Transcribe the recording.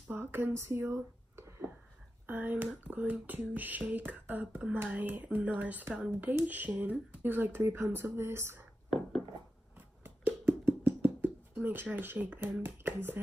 Spot conceal. I'm going to shake up my NARS foundation. Use like 3 pumps of this. Make sure I shake them because